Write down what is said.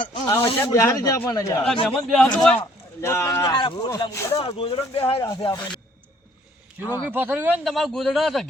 આ વચ્ચે બિહારી છે આપણને. આ મહેમાન બે હતું હોય. શિરોગી પથરી હોય ને તમારા ગોદડા તો.